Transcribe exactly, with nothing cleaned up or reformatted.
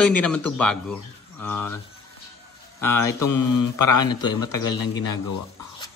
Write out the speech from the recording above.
Hindi naman to bago. Uh, uh, itong paraan na to ay matagal nang ginagawa.